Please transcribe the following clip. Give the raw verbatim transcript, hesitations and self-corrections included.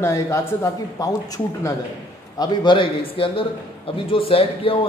है एक हाथ से, ताकि पाउच छूट ना जाए। अभी भरेंगे इसके अंदर, अभी जो सेट किया वो।